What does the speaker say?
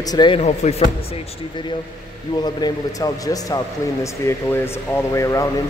Today, and hopefully from this HD video, you will have been able to tell just how clean this vehicle is all the way around.